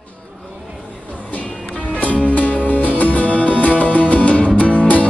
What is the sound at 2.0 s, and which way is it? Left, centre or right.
Music, left.